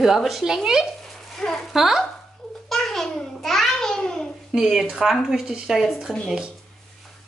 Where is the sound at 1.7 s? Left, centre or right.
Centre.